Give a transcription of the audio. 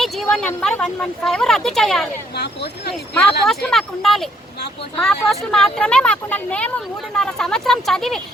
GO number 115 రద్దు చేయాలి. మా పోస్టులు మాకు ఉండాలి. మా పోస్టులు మాత్రమే మాకు ఉండాలి. మేము 3.5 సంవత్సరం చదివి.